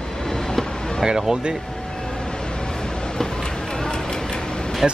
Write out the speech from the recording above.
I got to hold it.